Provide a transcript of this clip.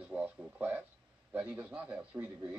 Law school class, that he does not have 3 degrees.